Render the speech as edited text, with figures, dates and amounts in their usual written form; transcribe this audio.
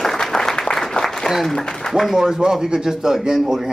And one more as well, if you could just, again, hold your hand.